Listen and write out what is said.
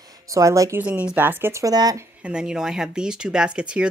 So I like using these baskets for that. And then, you know, I have these two baskets here.